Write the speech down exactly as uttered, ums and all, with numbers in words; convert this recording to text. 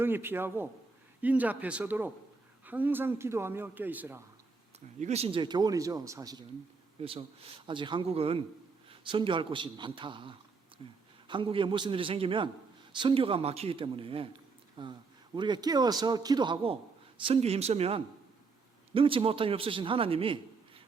능히 피하고 인자 앞에 서도록 항상 기도하며 깨 있으라. 이것이 이제 교훈이죠, 사실은. 그래서 아직 한국은 선교할 곳이 많다. 한국에 무슨 일이 생기면 선교가 막히기 때문에 우리가 깨어서 기도하고 선교 힘쓰면 능치 못함이 없으신 하나님이.